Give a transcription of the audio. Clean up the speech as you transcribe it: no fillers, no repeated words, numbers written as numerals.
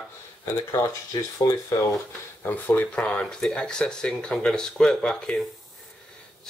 And the cartridge is fully filled and fully primed. The excess ink I'm going to squirt back in.